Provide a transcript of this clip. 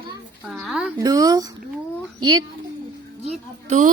ப. To. To. இத். இத். து.